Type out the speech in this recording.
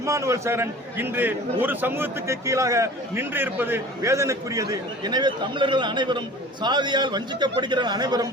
Emmanuel Sekaran இன்று ஒரு சமூகத்துக்கு கீழாக நின்று இருப்பது வேதனைக்குரியது. எனவே தமிழர்கள் அனைவரும், சாதியால் வஞ்சிக்கப்படுகிற அனைவரும்.